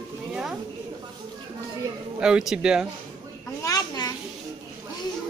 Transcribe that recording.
А у тебя? У меня одна.